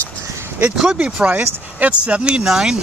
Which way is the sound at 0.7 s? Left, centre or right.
Centre.